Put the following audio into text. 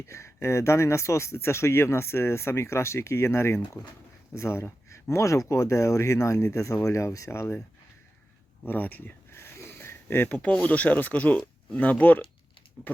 Даний насос, це що є в нас найкращий, який є на ринку зараз. Може, в кого де оригінальний, де завалявся, але вряд ли. По поводу ще розкажу набор.